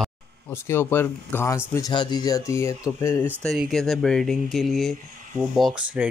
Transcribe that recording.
उसके ऊपर घास बिछा दी जाती है। तो फिर इस तरीके से ब्रीडिंग के लिए वो बॉक्स रेडी।